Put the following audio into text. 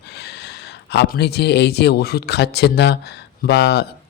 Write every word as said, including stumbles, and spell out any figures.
আপনি যে এই যে ওষুধ খাচ্ছেন না বা।